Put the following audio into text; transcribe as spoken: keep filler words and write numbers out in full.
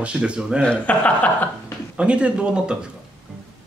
ですよね。上げてどうなったんですか？